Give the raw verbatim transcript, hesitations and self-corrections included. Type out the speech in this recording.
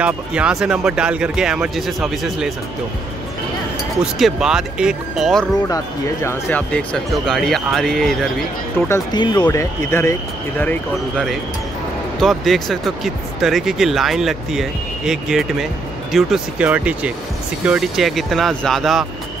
आप यहाँ से नंबर डाल करके इमरजेंसी सर्विसेज ले सकते हो। उसके बाद एक और रोड आती है जहाँ से आप देख सकते हो गाड़ियाँ आ रही है। इधर भी टोटल तीन रोड है, इधर एक, इधर एक और उधर एक। तो आप देख सकते हो किस तरीके की लाइन लगती है एक गेट में due to security check. Security check इतना ज़्यादा।